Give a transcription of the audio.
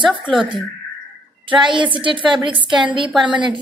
Of clothing. Triacetate fabrics can be permanently